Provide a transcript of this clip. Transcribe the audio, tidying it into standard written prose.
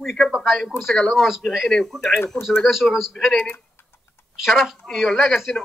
Kuwii ka baqaaya in kursiga laga hoos bixiy inay ku dhaceen kursi laga soo hoos bixinaynin, sharaf iyo legacyna.